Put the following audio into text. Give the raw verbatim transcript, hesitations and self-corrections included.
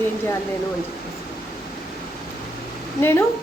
ఏం చేయాలి నేను అని చెప్పేసి నేను.